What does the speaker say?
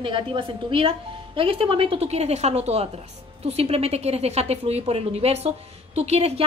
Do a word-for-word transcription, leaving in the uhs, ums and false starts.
Negativas en tu vida. En este momento tú quieres dejarlo todo atrás. Tú simplemente quieres dejarte fluir por el universo. Tú quieres ya